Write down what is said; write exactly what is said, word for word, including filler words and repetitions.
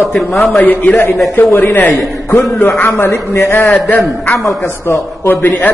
Tilmaamaya, Ilaahayna ka warinaya, kullu camal ibni Aadam, camal kasta oo bani.